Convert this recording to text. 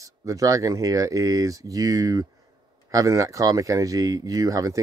The dragon here is you having that karmic energy, you having things.